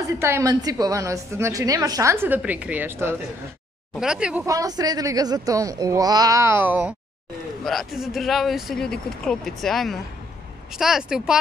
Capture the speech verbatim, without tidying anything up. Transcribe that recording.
Ta emancipovanost, znači nema šanse da prikriješ to. Brate, bukvalno sredili ga za tom. Wow! Brate, zadržavaju se ljudi kod klupice, ajmo. Šta ste upali?